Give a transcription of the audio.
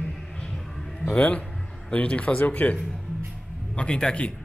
Tá vendo? A gente tem que fazer o quê? Ó quem tá aqui.